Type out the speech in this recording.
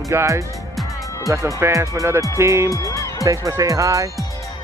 Guys, we got some fans from another team. Thanks for saying hi.